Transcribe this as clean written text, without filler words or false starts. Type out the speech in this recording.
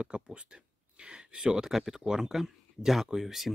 Капусти. Все, отака підкормка. Дякую всім.